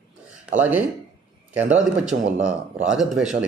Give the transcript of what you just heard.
అలాగే కేంద్రాధిపత్యం వల్ల రాగద్వేషాలు.